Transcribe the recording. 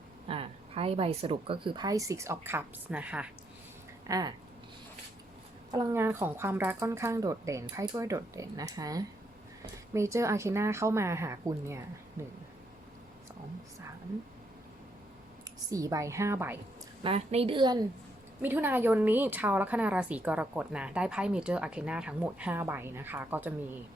ไพ่ใบสรุปก็คือไพ่ Six of Cups นะคะ พลังงานของความรักค่อนข้างโดดเด่น ไพ่ถ้วยโดดเด่นนะคะ Major Arcana เข้ามาหาคุณเนี่ยหนึ่ง สองสาม สี่ใบห้าใบนะในเดือนมิถุนายนนี้ชาวลัคนาราศีกรกฎนะ ได้ไพ่ Major Arcana ทั้งหมด 5 ใบนะคะ ก็จะมี